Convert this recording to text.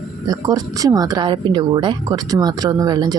കുറച്ച് മാത്രം അരപ്പിന്റെ കൂടെ കുറച്ച് മാത്രം ഒന്ന് വെള്ളം.